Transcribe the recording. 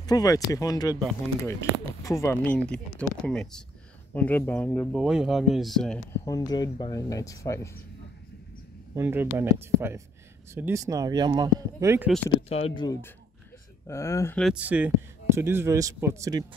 Approval it's 100 by 100. Approval mean the documents 100 by 100, but what you have is 100 by 95. 100 by 95. So this now Aviama, very close to the third road. Let's say to this very spot, 3.